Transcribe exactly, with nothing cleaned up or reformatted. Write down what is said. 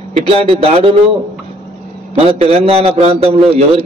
ఇట్లాంటి దాడులు మన తెలంగాణ ప్రాంతంలో ఎవరికి